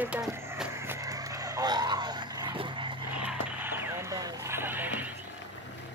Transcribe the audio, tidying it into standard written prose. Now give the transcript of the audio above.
It's done. I'm done. Okay.